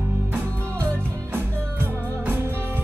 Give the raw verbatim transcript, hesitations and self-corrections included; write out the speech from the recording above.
我知道。